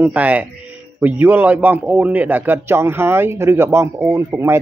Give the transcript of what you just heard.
តែពន្យល់ឲ្យបងប្អូននេះដែលគាត់ចង់ហើយឬក៏បងប្អូនពុកម៉ែ។